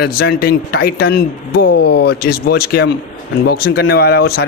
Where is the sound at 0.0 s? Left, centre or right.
Left.